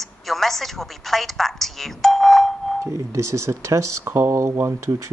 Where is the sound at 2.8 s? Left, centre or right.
Right.